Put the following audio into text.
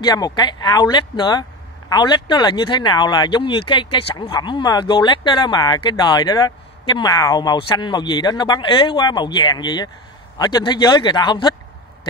Ra một cái outlet nữa. Outlet nó là như thế nào, là giống như cái sản phẩm Rolex đó đó, mà cái đời đó đó, cái màu màu xanh màu gì đó nó bán ế quá, màu vàng gì đó, ở trên thế giới người ta không thích.